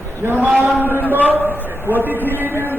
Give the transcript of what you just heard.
মেহমানবৃন্দ, অতিথিবৃন্দ।